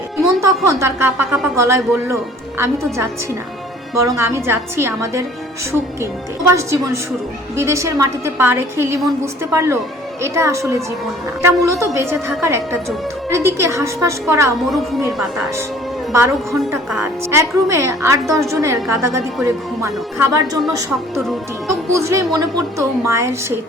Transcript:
লিমন তখন তার কাঁপা কাঁপা গলায় বলল, আমি তো যাচ্ছি না, বরং আমি যাচ্ছি আমাদের সুখ কিনতে। প্রবাস জীবন শুরু। বিদেশের মাটিতে পা রেখে লিমন বুঝতে পারলো এটা আসলে জীবন না, এটা মূলত বেঁচে থাকার একটা যুদ্ধ। চারিদিকে হাঁসফাঁস করা মরুভূমির বাতাস, 12 ঘন্টা কাজ, এক রুমে 8-10 জনের গাদাগাদি করে ঘুমানো, খাবার জন্য শক্ত রুটি। চোখ বুঝলেই মনে পড়তো মায়ের সেই